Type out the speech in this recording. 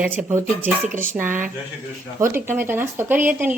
છે ભૌતિક, જય શ્રી કૃષ્ણ. જય શ્રી કૃષ્ણ. ભૌતિક, તમે તો નાસ્તો કરીએ તેને.